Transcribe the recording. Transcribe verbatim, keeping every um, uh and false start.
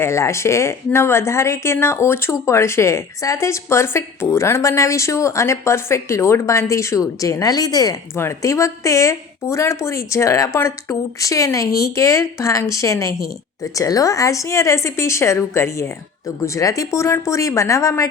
ફેલાશે, ન વધારે કે ન ઓછું પડશે. સાથે જ પરફેક્ટ પૂરણ બનાવીશું અને પરફેક્ટ લોટ બાંધીશું, જેના લીધે વણતી વખતે પૂરણપૂરી જરા પણ તૂટશે નહીં કે ભાંગશે નહીં. તો ચલો, આજની આ રેસીપી શરૂ કરીએ. તો ગુજરાતી પૂરણપૂરી બનાવવા માટે.